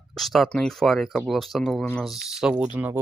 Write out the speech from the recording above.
Штатної фари, яка була встановлена з заводу на.